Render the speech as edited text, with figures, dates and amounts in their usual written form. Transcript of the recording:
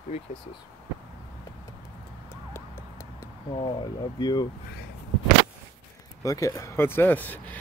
Give me kisses. Oh, I love you. Look at, what's this?